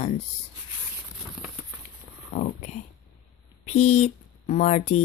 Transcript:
Okay. Pete, Marty,